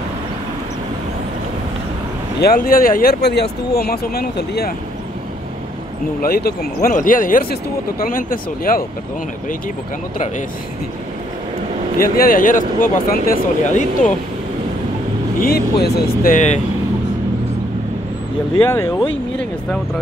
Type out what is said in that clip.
Ya el día de ayer pues ya estuvo más o menos el día nubladito, como, bueno, el día de ayer sí estuvo totalmente soleado, perdón, me estoy equivocando otra vez. Y el día de ayer estuvo bastante soleadito. Y pues y el día de hoy, miren, está otra